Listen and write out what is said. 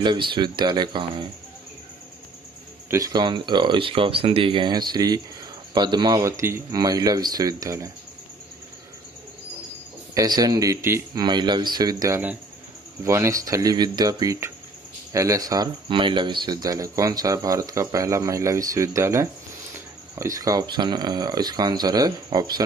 विश्वविद्यालय कहाँ है? तो इसका ऑप्शन दिए गए हैं श्री पद्मावती महिला विश्वविद्यालय, SNDT महिला विश्वविद्यालय, वनस्थली विद्यापीठ, LSR महिला विश्वविद्यालय। कौन सा है भारत का पहला महिला विश्वविद्यालय? इसका आंसर है ऑप्शन।